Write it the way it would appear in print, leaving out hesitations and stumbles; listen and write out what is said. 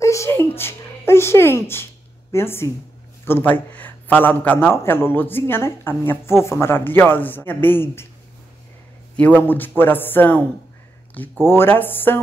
Oi, gente. Oi, gente. Bem assim. Quando vai falar no canal, é a Lolozinha, né? A minha fofa, maravilhosa, minha baby. Eu amo de coração. De coração.